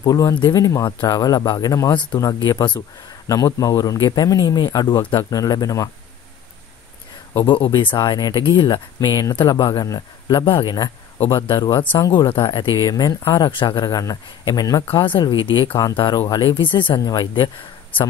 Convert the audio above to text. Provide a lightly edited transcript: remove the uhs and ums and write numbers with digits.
පුළුවන් දෙවෙනි මාත්‍රාව ලබාගෙන මාස 3ක් ගිය පසු. නමුත් මව්වරුන්ගේ පැමිණීමේ අඩුවක් දක්නට ලැබෙනවා. ඔබ ඔබේ සායනයට ගිහිල්ලා මේ එන්නත ලබා ගන්න. ලබාගෙන ඔබත් දරුවත් සංගෝලතා ඇතිවීමෙන් ආරක්ෂා කරගන්න. එමෙන්ම කාසල් වීදියේ කාන්තා රෝහලේ විශේෂඥ වෛද්‍ය.